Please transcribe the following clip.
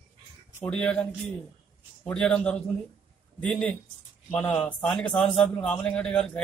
పోటీ చేయడం జరుగుతుంది. దీన్ని మన స్థానిక శాసనసభ్యులు రామలింగారెడ్డి గారు.